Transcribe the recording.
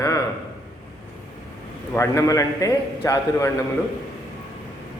వర్ణములంటే చాతుర్వర్ణములు.